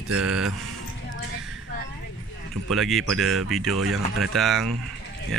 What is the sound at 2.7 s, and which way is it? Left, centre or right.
Speech, centre.